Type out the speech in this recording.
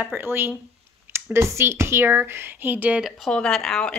Separately, the seat here, he did pull that out.